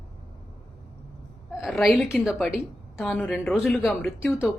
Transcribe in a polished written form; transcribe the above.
రైలు కింద పడి తాను 2 రోజులుగా మృత్యువుతో